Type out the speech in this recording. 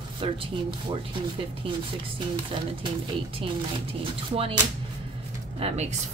13, 14, 15, 16, 17, 18, 19, 20. That makes